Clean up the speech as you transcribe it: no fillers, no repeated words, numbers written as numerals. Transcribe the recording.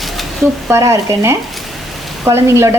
சூப்பராக இருக்குன்னு குழந்தைங்களோட.